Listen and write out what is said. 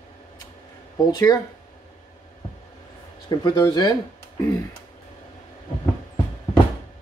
Bolts here. Just gonna put those in.